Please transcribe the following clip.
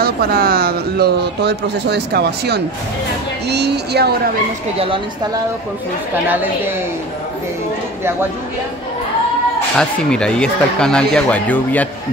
Para todo el proceso de excavación. Y ahora vemos que ya lo han instalado con sus canales de agua lluvia. Ah, sí, mira, ahí está el canal de agua lluvia.